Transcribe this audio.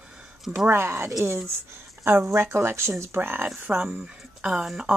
brad is a Recollections brad from an